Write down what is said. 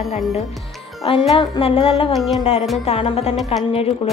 കണ്ടു. എല്ലാം നല്ല നല്ല ഭംഗിയുണ്ടായിരുന്നു. കാണുമ്പോൾ തന്നെ കണ്ണിനൊരു കുളിർ.